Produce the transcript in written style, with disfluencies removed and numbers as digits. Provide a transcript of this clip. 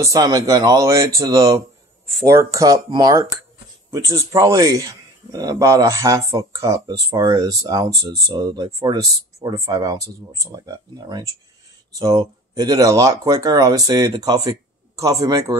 This time it went all the way to the 4 cup mark, which is probably about a half a cup as far as ounces. So like 4 to 5 ounces or something like that in that range. So it did it a lot quicker. Obviously, the coffee maker.